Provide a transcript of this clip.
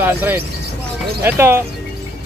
100. Ito,